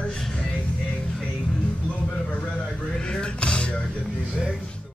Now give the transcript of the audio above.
Egg, egg, baby. A little bit of a red eye gravy here. I get these eggs.